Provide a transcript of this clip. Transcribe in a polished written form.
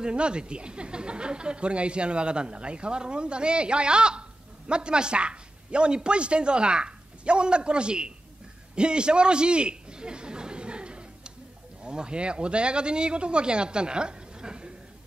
なぜってや。これが伊勢屋の若旦那が変わるもんだね。やや待ってました。よ、日本一天蔵さん。よ、女殺し。人殺し。どうもへえ、穏やかでねえことが来やがったな。